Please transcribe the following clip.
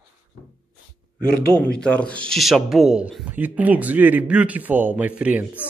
We're done with our shisha bowl. It looks very beautiful, my friends.